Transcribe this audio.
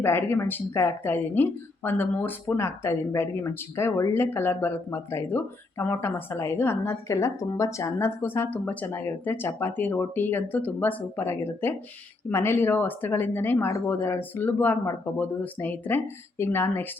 ಬ್ಯಾಡಗಿ ಮೆಣಸಿನ್ಕಾಯಿ ಹಾಕ್ತಾಯಿದ್ದೀನಿ. ಒಂದು 3 ಸ್ಪೂನ್ ಹಾಕ್ತಾಯಿದ್ದೀನಿ ಬ್ಯಾಡಗಿ ಮೆಣಸಿನ್ಕಾಯಿ. ಒಳ್ಳೆ ಕಲರ್ ಬರುತ್ತೆ ಮಾತ್ರ ಇದು ಟೊಮೊಟೊ ಮಸಾಲ. ಇದು ಅನ್ನಕ್ಕೆಲ್ಲ ತುಂಬ ಅನ್ನಕ್ಕೂ ಸಹ ತುಂಬ ಚೆನ್ನಾಗಿರುತ್ತೆ. ಚಪಾತಿ ರೋಟಿಗಂತೂ ತುಂಬ ಸೂಪರಾಗಿರುತ್ತೆ. ಮನೇಲಿರೋ ವಸ್ತುಗಳಿಂದನೇ ಮಾಡ್ಬೋದು, ಸುಲಭವಾಗಿ ಮಾಡ್ಕೋಬೋದು ಸ್ನೇಹಿತರೆ. ಈಗ ನಾನು ನೆಕ್ಸ್ಟ್.